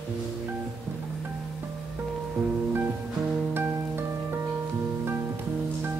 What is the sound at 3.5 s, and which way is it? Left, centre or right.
Music, right.